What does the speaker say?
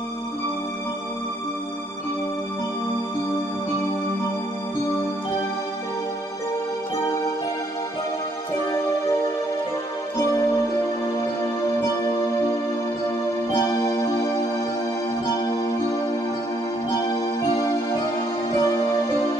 (no speech)